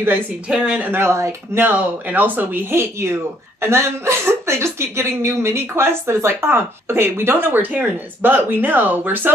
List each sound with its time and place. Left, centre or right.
0.5 s speech: right
0.9 s a woman's voice: right
1.6 s a woman's voice: right